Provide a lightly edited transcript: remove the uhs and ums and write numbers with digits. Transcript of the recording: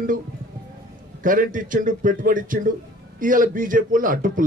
Current ఇచ్చిండు, పెట్టుబడి ఇచ్చిండు. ఇవాళ బీజేపీ వాళ్ళు అడ్డు.